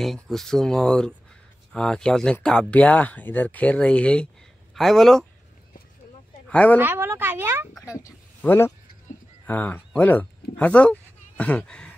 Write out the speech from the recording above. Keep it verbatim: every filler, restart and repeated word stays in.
कुसुम और आ, क्या बोलते हैं काव्या इधर खेल रही है। हाय बोलो, हाय बोलो, हाय बोलो काव्या, बोलो, हाँ बोलो, हंसो।